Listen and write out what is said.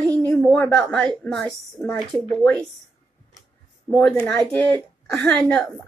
He knew more about my two boys more than I did. I know.